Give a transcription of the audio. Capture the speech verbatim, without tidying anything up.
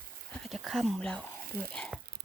อาจจะค่ำแล้วด้วย